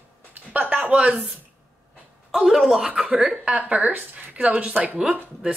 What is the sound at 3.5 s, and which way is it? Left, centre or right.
Speech, right.